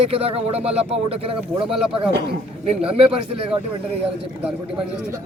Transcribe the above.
ఎక్కేదాకా ఊడమల్లప్ప, ఊడెక్కేదాకా బూడమల్లప్ప కాబట్టి నేను నమ్మే పరిస్థితి లేదు కాబట్టి వెంటనే చేయాలని చెప్పి దాన్ని కూడా డిమాండ్ చేస్తున్నా.